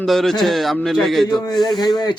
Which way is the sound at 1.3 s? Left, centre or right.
Left.